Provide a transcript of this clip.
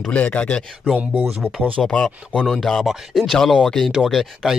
Nduleka ke lo mbuzo ubuphoswa phaa ngoonondaba. Injalo ke into ke.